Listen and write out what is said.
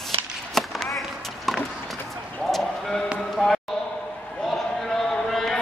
Washington on the rail.